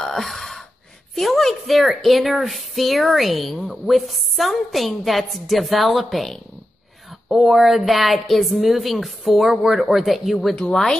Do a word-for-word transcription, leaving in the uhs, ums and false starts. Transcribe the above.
uh, feel like they're interfering with something that's developing or that is moving forward or that you would like.